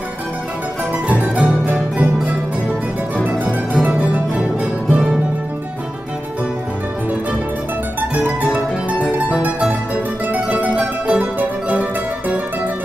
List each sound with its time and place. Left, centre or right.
1.0 s music: right
3.3 s harpsichord: centre
4.8 s music: centre
8.1 s music: right
10.3 s mandolin: right